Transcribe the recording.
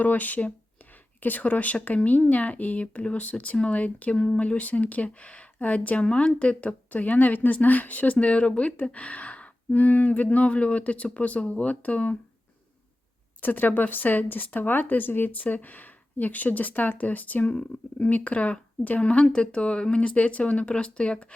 Якесь хороше каміння і плюс оці маленькі малюсенькі діаманти. Тобто я навіть не знаю, що з нею робити. Відновлювати цю позолоту. Це треба все діставати звідси. Якщо дістати ось ці мікродіаманти, то мені здається, вони просто як